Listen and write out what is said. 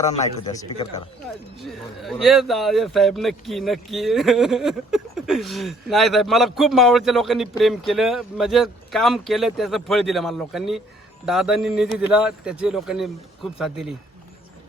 ऐकू द्या, स्पीकर करा. ये साहेब, नक्की नक्की. नाही साहेब, मला खूप मावळच्या लोकांनी प्रेम केलं, म्हणजे काम केलं त्याचं फळ दिलं मला लोकांनी. दादांनी निधी दिला, त्याची लोकांनी खूप साथ दिली.